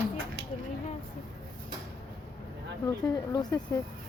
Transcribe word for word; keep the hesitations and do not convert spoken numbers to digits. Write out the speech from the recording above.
ໂຕນີ້ຫ້າສິບ ໂລສີ່ ໂລສີ່ສິບ.